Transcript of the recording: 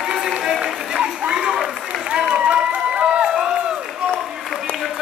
Music. Thank you to Denise Garrido and the Singers Panel of Judges, sponsors, and all of you for being here.